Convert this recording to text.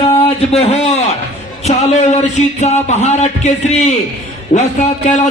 राज मोहोळ, चालू वर्षीचा महाराष्ट्र केसरी वस्ताद कैलास.